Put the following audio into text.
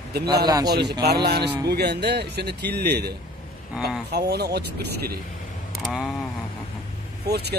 Dimlanib qolishi, parlanish bo'lganda shuni tillaydi. Havoni ochib turish kerak. Forchka.